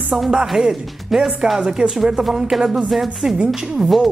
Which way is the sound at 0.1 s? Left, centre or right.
Centre.